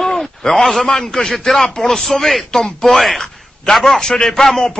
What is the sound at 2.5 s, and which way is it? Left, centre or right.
Speech, centre.